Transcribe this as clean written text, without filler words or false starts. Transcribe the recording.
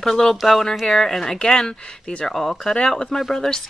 Put a little bow in her hair, and again, these are all cut out with my brother's